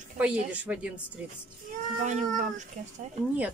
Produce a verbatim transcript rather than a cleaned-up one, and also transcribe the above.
Поедешь в одиннадцать тридцать. Ваню у бабушки оставь. Нет.